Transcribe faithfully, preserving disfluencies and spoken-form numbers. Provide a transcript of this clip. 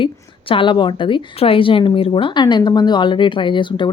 చాలా బాగుంటుంది. ట్రై చేయండి మీరు కూడా. అండ్ ఎంతమంది ఆల్రెడీ ట్రై చేసి ఉంటే కూడా.